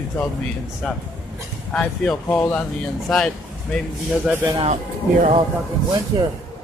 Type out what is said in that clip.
Told me and stuff. I feel cold on the inside, maybe because I've been out here all fucking winter.